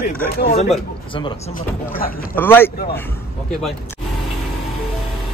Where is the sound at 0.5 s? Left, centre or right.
Left.